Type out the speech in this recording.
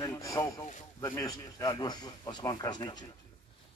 Shokë dhe miqtë e Alush Osman Krasniqit.